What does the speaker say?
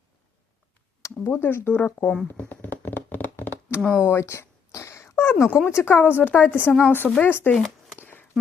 Будеш дураком. От. Ладно, кому цікаво, звертайтеся на особистий.